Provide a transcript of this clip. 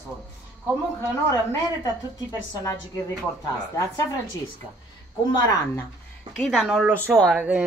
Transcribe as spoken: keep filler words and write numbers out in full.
Comunque onore e merito a tutti i personaggi che riportaste. A zia Francesca, con Maranna, chi da non lo so. Eh,